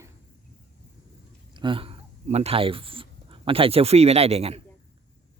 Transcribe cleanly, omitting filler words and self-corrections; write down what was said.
มันถ่ายเซลฟี่ไม่ได้เด็กงั้น